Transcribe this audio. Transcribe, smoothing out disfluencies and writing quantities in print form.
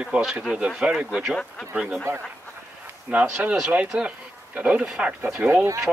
Because he did a very good job to bring them back. Now, 7 years later, you know the fact that we all try.